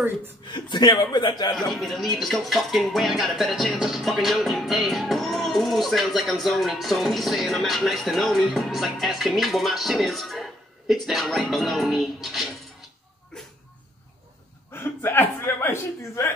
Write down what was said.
It. So you have a better chance of me to leave. There's no fucking way I got a better chance of fucking young than A. Ooh, sounds like I'm zoning. So me saying I'm out nice to know me. It's like asking me where my shit is. It's downright baloney. So ask me where my shit is, right?